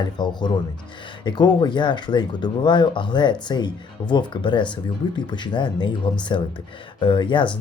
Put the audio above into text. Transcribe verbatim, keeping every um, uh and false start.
Альфа-охоронець, якого я швиденько добиваю, але цей вовк бере свою биту і починає нею гамселити. Е, я.